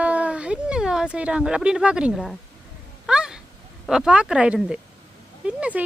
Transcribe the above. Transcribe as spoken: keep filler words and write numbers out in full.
என்ன செய்கிறாங்க அப்படின்னு பார்க்குறீங்களா? ஆ, அவ பார்க்குறா இருந்து என்ன.